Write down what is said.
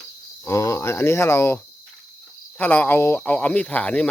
อ๋ออันนี้ถ้าเรา เอามีดผ่านี่